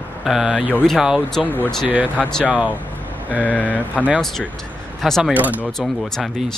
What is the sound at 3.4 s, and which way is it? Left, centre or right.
Speech, left.